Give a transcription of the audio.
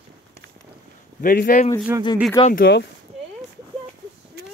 Bij die 5 moeten zo meteen die kant op.